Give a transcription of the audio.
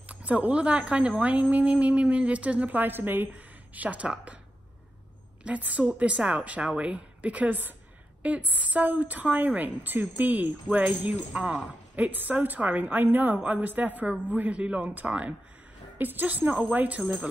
So all of that kind of whining, me, me, me, me, me, this doesn't apply to me, shut up. Let's sort this out, shall we? Because it's so tiring to be where you are. It's so tiring. I know I was there for a really long time. It's just not a way to live a